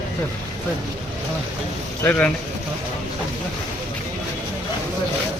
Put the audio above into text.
సరే రండి.